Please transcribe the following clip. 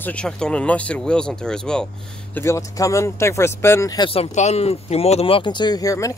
Also chucked on a nice set of wheels onto her as well. So if you'd like to come in, take her for a spin, have some fun, you're more than welcome to here at Manukau.